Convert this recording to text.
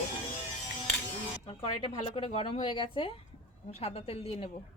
আমার কড়াইটা ভালো করে গরম হয়ে গেছে, সাদা তেল দিয়ে নেব।